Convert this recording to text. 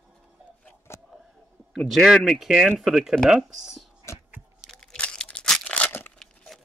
Jared McCann for the Canucks.